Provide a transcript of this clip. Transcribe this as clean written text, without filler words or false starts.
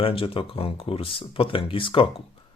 Będzie to konkurs potęgi skoku.